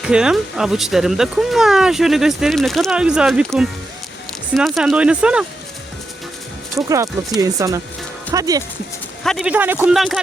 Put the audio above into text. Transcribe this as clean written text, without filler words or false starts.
Bakın avuçlarımda kum var. Şöyle göstereyim, ne kadar güzel bir kum. Sinan, sen de oynasana. Çok rahatlatıyor insanı. Hadi. Hadi bir tane kumdan kale.